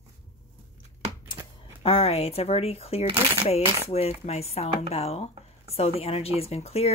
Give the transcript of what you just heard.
All right, so I've already cleared the space with my sound bell. So the energy has been cleared.